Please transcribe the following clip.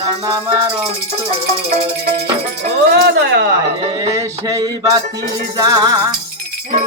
আমার অন্তরে। ও দয়া। আরে সেই বাতি যা।